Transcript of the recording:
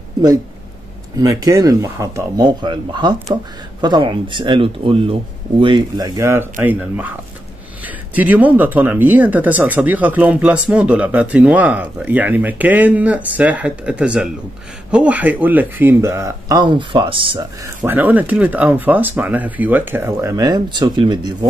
مكان المحطة أو موقع المحطة. فطبعا بتسأله تقول له où est la gare، أين المحطة. Tu demandes à ton ami، أنت تسأل صديقك l'emplacement de la patinoire، يعني مكان ساحة التزلج. هو هيقول لك فين بقى؟ En face. وإحنا قلنا كلمة en face معناها في وجه أو أمام، تساوي كلمة devant.